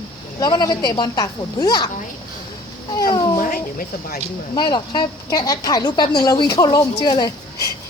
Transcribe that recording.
แล้ววันนั้นไปเตะบอลตากฝนเพื่อ ทำทำไมเดี๋ยวไม่สบายขึ้นมา ไม่หรอกแค่แอคถ่ายรูปแป๊บหนึ่งแล้ววิ่งเข้าร่มเชื่อเลย